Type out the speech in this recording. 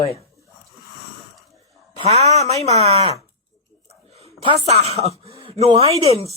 ย ถ้าไม่มา ถ้าสามหนูให้เด่น